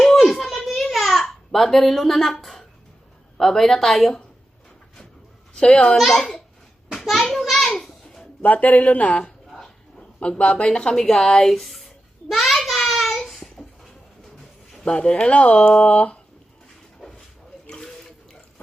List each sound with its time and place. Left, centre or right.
0.0 s a sound: centre
3.3 s speech: centre
5.5 s speech: centre
6.0 s a child's voice: centre
7.0 s a sound: centre
8.4 s speech: left
9.6 s dog: centre
10.2 s a child's voice: left; by 11.8 s centre
12.3 s a sound: centre
14.9 s speech: centre
17.0 s a sound: centre
17.7 s water: centre